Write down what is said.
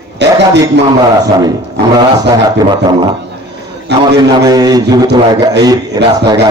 একাধিক মামলার আসামি, আমরা রাস্তায় হাঁটতে পারতাম না। আমাদের নামে এই যুগতলায় এই রাস্তায়।